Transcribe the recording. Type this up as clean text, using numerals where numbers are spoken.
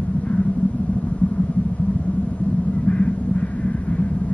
(no speech)